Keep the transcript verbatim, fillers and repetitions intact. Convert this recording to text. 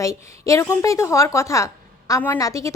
এরকমটাই তো হওয়ার কথা। আমার নাতিকে।